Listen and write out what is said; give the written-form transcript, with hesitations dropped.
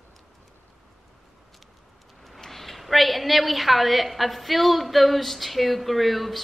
Right, and there we have it. I've filled those two grooves.